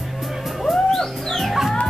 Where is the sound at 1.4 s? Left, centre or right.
Centre.